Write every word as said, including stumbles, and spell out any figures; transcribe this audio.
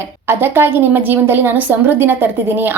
ಅದಕ್ಕಾಗಿ ನಿಮ್ಮ ಜೀವನದಲ್ಲಿ ನಾನು ಸಮೃದ್ಧಿನ ತರ್ತಿದ್ದೀನಿ.